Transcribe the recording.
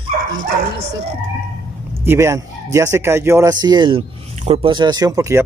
Y vean, ya se cayó ahora sí el cuerpo de aceleración porque ya